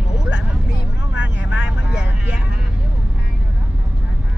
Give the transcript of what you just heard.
Ngủ lại một đêm nó qua ngày mai mới về Rạch Giá.